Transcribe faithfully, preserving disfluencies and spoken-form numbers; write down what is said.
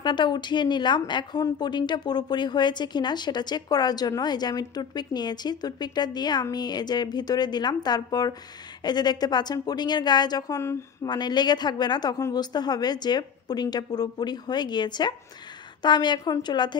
ঢাকনাটা উঠিয়ে নিলাম। এখন পুডিংটা পুরোপুরি হয়েছে কিনা সেটা চেক করার জন্য এই যে আমি টুথপিক নিয়েছি, টুথপিকটা দিয়ে আমি এই যে ভিতরে দিলাম। তারপর এই যে দেখতে পাচ্ছেন পুডিংয়ের গায়ে যখন মানে লেগে থাকবে না তখন বুঝতে হবে যে পুডিংটা পুরোপুরি হয়ে গিয়েছে। তো আমি এখন চুলা থেকে